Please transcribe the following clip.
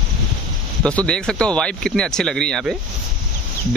दोस्तों देख सकते हो वाइब कितनी अच्छी लग रही है यहाँ पे।